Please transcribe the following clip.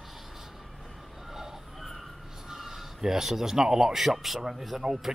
Yeah, so there's not a lot of shops or anything open.